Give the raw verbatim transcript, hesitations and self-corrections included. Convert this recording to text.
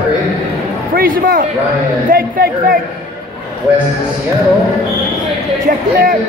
Freeze him up. Ryan Fake, fake, fake. West Seattle. Check there.